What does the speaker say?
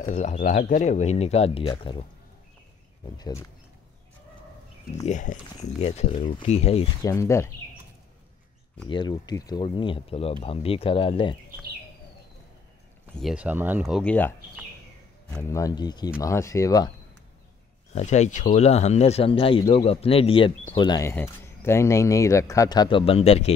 रहा करे, वही निकाल दिया करो। सब ये है, ये सब रोटी है इसके अंदर, ये रोटी तोड़नी है। चलो अब हम भी करा लें। ये सामान हो गया हनुमान जी की महासेवा। अच्छा, ये छोला हमने समझा ये लोग अपने लिए फुलाए हैं, कहीं नहीं नहीं रखा था तो बंदर के।